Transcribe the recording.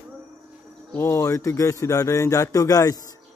Wow, itu guys, sudah ada yang jatuh guys.